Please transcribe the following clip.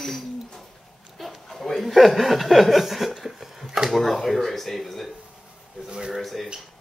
Oh, wait. It's not microwave safe, is it? Is the microwave safe?